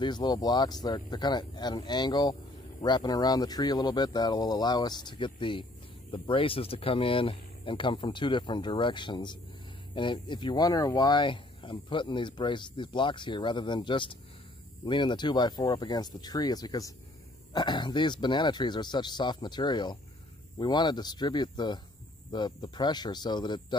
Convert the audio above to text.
These little blocks, they're kind of at an angle, wrapping around the tree a little bit. That will allow us to get the braces to come in and come from two different directions. And if you wonder why I'm putting these blocks here rather than just leaning the 2x4 up against the tree, it's because these banana trees are such soft material. We want to distribute the pressure so that it